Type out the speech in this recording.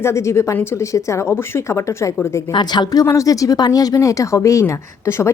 যাদের জিভে পানি চলে এসেছে তারা অবশ্যই খাবারটা ট্রাই করে দেখবেন। আর ঝালপ্রিয় মানুষদের জিভে পানি আসবে না এটা হবেই না। তো সবাই।